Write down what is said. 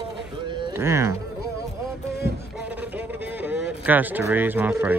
Damn. Got to raise my price.